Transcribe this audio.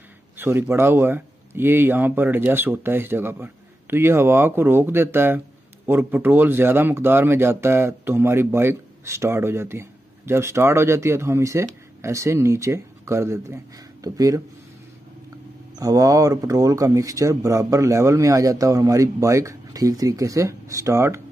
Sorry पड़ा हुआ है, ये यहाँ पर एडजस्ट होता है इस जगह पर। तो ये हवा को रोक देता है और पेट्रोल ज़्यादा मकदार में जाता है तो हमारी बाइक स्टार्ट हो जाती है। जब स्टार्ट हो जाती है तो हम इसे ऐसे नीचे कर देते हैं, तो फिर हवा और पेट्रोल का मिक्सचर बराबर लेवल में आ जाता है और हमारी बाइक ठीक तरीके से स्टार्ट।